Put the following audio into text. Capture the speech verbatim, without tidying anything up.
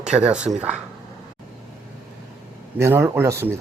이렇게 되었습니다. 면을 올렸습니다.